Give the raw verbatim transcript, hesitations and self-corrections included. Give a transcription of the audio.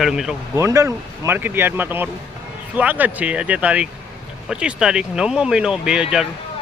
ખેડૂત મિત્રો, ગોંડલ માર્કેટ યાર્ડમાં તમારું સ્વાગત છે. આજે તારીખ પચીસ તારીખ, નવમો મહિનો, બે હજાર.